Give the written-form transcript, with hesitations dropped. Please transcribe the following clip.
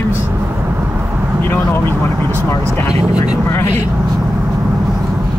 You don't always want to be the smartest guy in the room, right?